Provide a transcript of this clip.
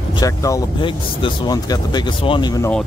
Checked all the pigs. This one's got the biggest one, even though